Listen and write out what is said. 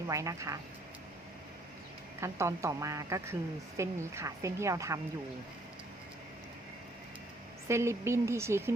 ไว้นะคะ ขั้นตอนต่อมาก็คือเส้นนี้ค่ะ เส้นที่เราทำอยู่ เส้นริบบิ้นที่ชี้ขึ้น